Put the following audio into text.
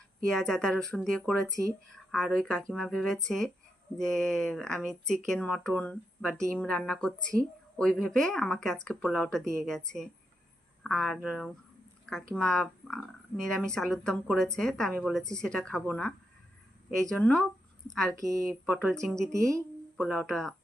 পেঁয়াজ আদা রসুন দিয়ে করেছি। আর ওই কাকিমা ভেবেছে যে আমি চিকেন মটন বা ডিম রান্না করছি, ওই ভেবে আমাকে আজকে পোলাওটা দিয়ে গেছে। আর কাকিমা নিরামিষ আলুর দম করেছে, তা আমি বলেছি সেটা খাবো না, এই জন্য আর কি পটল চিংড়ি দিয়েই পোলাওটা।